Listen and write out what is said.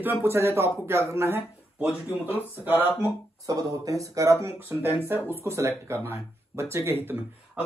में पूछा जाए तो आपको क्या करना है, पॉजिटिव मतलब सकारात्मक शब्द होते हैं, सकारात्मक सेंटेंस है, उसको सेलेक्ट करना है बच्चे के हित में।